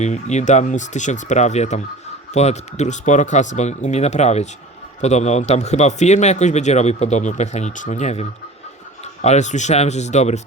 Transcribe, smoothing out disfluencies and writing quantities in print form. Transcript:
I dam mu z 1000 prawie tam, ponad sporo kasy, bo on umie naprawiać. Podobno, on tam chyba firmę jakoś będzie robił podobno mechaniczną, nie wiem. Ale słyszałem, że jest dobry w